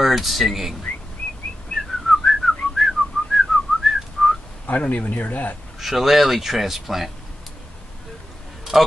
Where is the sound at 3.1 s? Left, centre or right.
Left.